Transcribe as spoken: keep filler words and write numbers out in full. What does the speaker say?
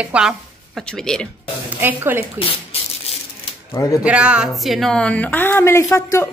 Qua, faccio vedere. Eccole qui. Grazie nonno. Ah, me l'hai fatto.